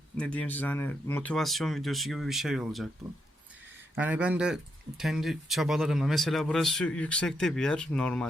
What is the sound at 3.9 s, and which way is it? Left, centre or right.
Speech, centre.